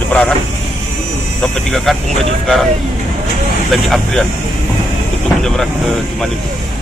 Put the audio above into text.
Penyeberangan sampai 3 kantung lagi sekarang lagi antrian untuk menyeberang ke Cimandiri.